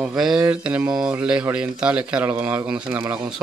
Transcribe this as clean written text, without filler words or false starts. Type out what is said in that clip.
Ver, tenemos LEDs orientales, que ahora lo vamos a ver cuando encendamos la consola.